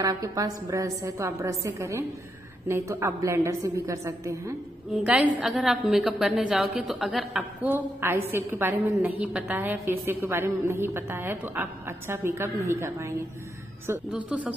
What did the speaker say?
अगर आपके पास ब्रश है तो आप ब्रश से करें, नहीं तो आप ब्लेंडर से भी कर सकते हैं। गाइज अगर आप मेकअप करने जाओगे तो अगर आपको आई शेप के बारे में नहीं पता है, फेस शेप के बारे में नहीं पता है, तो आप अच्छा मेकअप नहीं कर पाएंगे। दोस्तों।